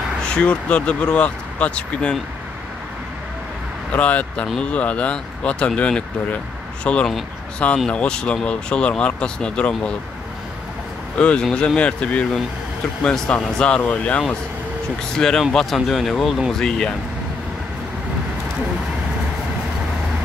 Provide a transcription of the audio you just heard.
Şu ýurtlarda bir wagt gaçyp giden raýatlarymyz bar-da, watan dönükleri. Şolaryň sanyna goşulan bolup, şolaryň arkasynda duran bolup, özüňizem erte bir gün Türkmenistana zar bolýaňyz. Çünki sizlerem watan dönügi bolduňyz eýýäm.